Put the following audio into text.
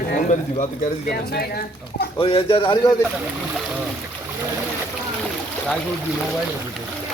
Phone মেরে দিব, আপনি কেটে দিতে। ওই। মোবাইল।